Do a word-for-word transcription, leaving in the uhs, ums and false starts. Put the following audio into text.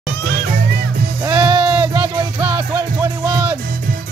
Hey, graduating class twenty twenty-one.